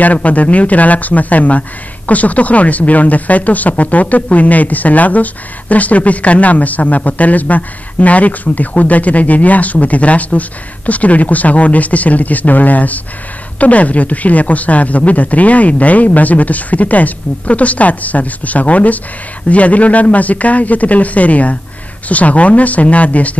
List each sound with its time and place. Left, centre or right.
0.0 s a man's voice: left